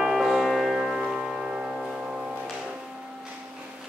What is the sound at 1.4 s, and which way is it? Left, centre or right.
Music, right.